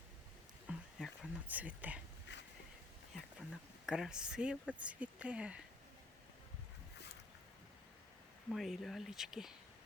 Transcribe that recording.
О, як воно цвіте. Як воно красиво цвіте. Мої лялечки.